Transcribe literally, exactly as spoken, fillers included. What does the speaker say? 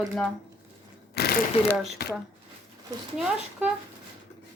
Одна потеряшка. Вкусняшка.